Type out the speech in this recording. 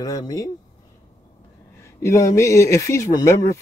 You know what I mean? You know what I mean? If he's remembered